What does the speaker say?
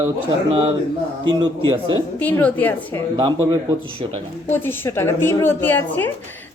হচ্ছে আপনার 3 রত্তি আছে। 3 রতি আছে। দাম পড়বে 2500 টাকা। 2500 টাকা, 3 রতি আছে।